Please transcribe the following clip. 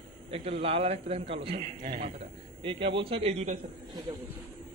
একটা লাল আর একটা দেখেন কালো স্যার মাথাটা। এই কেবল স্যার, এই দুইটা স্যার কেবল স্যার।